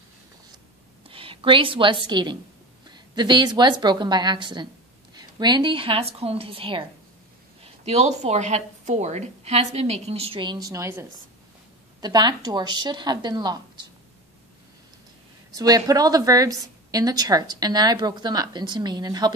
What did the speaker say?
Grace was skating. The vase was broken by accident. Randy has combed his hair. The old Ford has been making strange noises. The back door should have been locked. So I put all the verbs in the chart, and then I broke them up into main and helping.